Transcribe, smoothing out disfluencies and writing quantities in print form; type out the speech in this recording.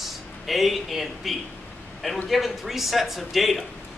A and B. And we're given three sets of data.